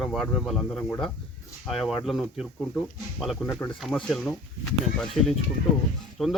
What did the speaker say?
Ward మెంబర్లు అందరం కూడా ఆయా వార్డులను తిరుక్కుంటూ వాళ్ళకు ఉన్నటువంటి సమస్యలను మేము పరిశీలించుకుంటూ తొందర.